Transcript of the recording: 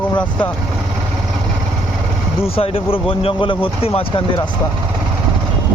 রাস্তা, দু সাইডে পুরো বন জঙ্গলে ভর্তি, মাঝখান দিয়ে রাস্তা।